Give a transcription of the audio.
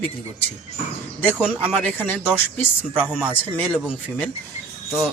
বিক্রি করছি। দেখুন, আমার এখানে 10 পিস ব্রাহ্মা আছে, মেল এবং ফিমেল। তো।